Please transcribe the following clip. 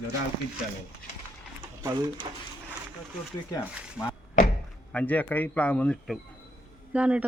ഒരാൾക്ക് ഇട്ടാലോ അപ്പം അത് കൊടുത്ത് വെക്കാം. 5 ചക്ക ഈ പ്ലാവ് ഇട്ടു. ഇതാണ് കേട്ടോ.